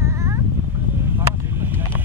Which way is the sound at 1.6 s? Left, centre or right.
Right.